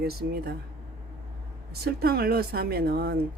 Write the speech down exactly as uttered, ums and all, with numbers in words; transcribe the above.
보겠습니다. 설탕을 넣어서 하면은.